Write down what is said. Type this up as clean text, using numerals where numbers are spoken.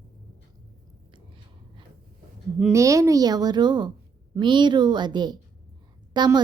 నేను ఎవరో మీరు అదే. తమ.